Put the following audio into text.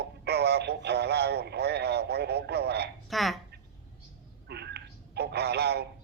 เราว่าหกหาล่างหอยหาหอยหกแล้วว่า ค่ะ หกหาล่าง